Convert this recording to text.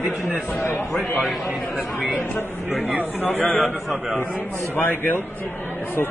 Indigenous grape varieties that we produce in Austria is Zweigelt, the so.